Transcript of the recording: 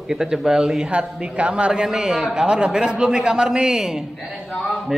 Kita coba lihat di kamarnya nih. Kamar udah beres belum nih kamar nih? Beres dong.